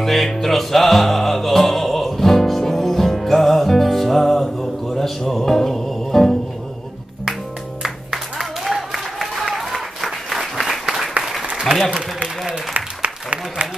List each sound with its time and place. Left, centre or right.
0.0 s music: centre
7.8 s music: centre
11.7 s applause: centre
12.2 s applause: right